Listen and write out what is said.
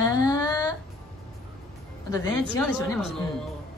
また全然違うでしょうね、もちろん。